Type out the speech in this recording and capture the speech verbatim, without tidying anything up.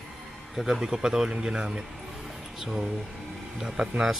Kagabi ko pa ito uling ginamit. So, dapat nasa